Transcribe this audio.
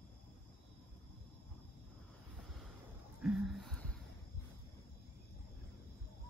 うん。